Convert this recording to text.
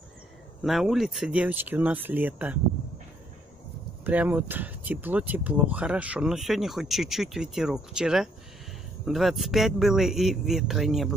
На улице, девочки, у нас лето. Прям вот тепло-тепло, хорошо. Но сегодня хоть чуть-чуть ветерок. Вчера 25 было и ветра не было.